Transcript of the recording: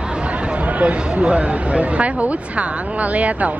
係好橙啦呢一度。